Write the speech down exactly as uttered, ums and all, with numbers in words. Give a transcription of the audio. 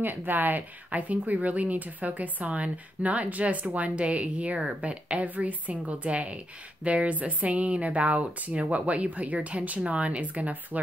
That I think we really need to focus on, not just one day a year, but every single day. There's a saying about, you know, what, what you put your attention on is gonna flourish.